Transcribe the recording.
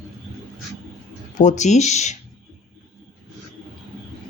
25।